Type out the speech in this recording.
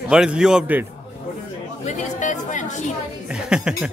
What is Leo update? With his best friend, Sheep.